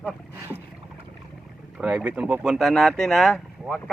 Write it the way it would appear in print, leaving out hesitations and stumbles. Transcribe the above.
Private ang pupunta natin ha. Huwag.